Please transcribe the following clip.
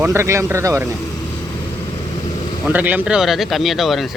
1.5 kilometre தான் வருங்க. 1.5 kilometre வராது, கம்மியாக தான் வருங்க சார்.